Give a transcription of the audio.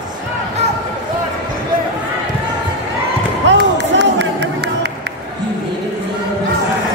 Oh, solid. Here we go.